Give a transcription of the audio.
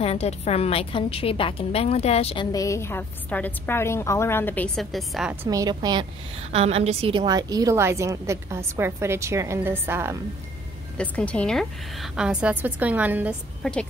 Planted from my country back in Bangladesh, and they have started sprouting all around the base of this tomato plant. I'm just utilizing the square footage here in this container. So that's what's going on in this particular.